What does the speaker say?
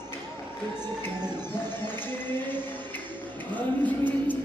It's a kind of magic.